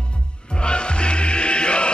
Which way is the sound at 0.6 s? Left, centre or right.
Left.